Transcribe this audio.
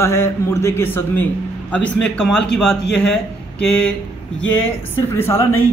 है मुर्दे के सदमे। अब इसमें कमाल की बात यह है कि ये सिर्फ रिसाला नहीं।